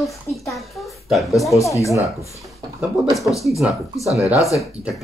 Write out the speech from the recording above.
I taków? Tak, bez polskich znaków. No bo bez polskich znaków. Pisane razem i tak.